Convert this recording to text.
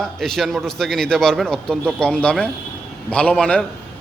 Asian motors থেকে নিতে পারবেন অত্যন্ত কম দামে, ভালো মানের।